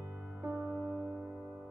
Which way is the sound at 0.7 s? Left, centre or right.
Left.